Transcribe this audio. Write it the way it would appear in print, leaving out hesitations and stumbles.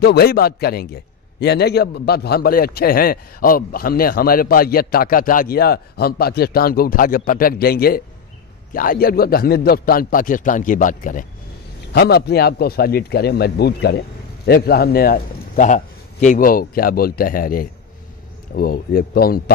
तो वही बात करेंगे। ये नहीं कि बस हम बड़े अच्छे हैं और हमने हमारे पास ये ताकत आ गया, हम पाकिस्तान को उठा के पटक देंगे। क्या ज़रूरत हम हिंदुस्तान पाकिस्तान की बात करें, हम अपने आप को सॉलिड करें, मजबूत करें। एक साहब ने कहा कि वो क्या बोलते हैं, अरे वो ये कौन।